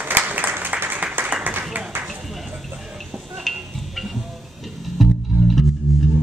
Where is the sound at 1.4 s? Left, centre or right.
Right.